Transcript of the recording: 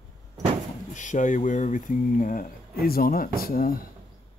I'll just show you where everything is on it.